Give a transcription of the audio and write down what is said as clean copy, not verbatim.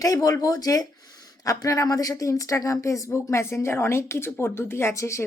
এটাই বলবো যে আপনারা আমাদের সাথে ইনস্টাগ্রাম, ফেসবুক, মেসেঞ্জার অনেক কিছু পদ্ধতি আছে।